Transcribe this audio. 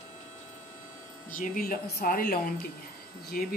ये भी सारे लॉन के हैं, ये भी।